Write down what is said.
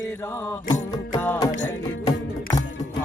অহংকার একদিন।